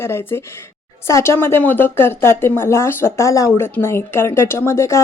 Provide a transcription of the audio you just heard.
करायचे. साच्यामध्ये मोदक करतात ते मला स्वतःला आवडत नाहीत, कारण त्याच्यामध्ये काय.